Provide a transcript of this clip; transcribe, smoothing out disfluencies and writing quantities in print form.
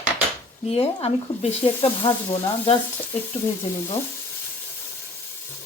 দিয়ে আমি খুব বেশি একটা ভাজবো না, জাস্ট একটু ভেজে নিব।